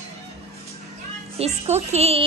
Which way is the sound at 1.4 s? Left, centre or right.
Centre.